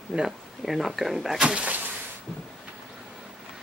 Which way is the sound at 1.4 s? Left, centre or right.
Centre.